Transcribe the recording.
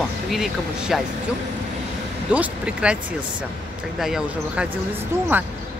К великому счастью, дождь прекратился. Когда я уже выходила из дома,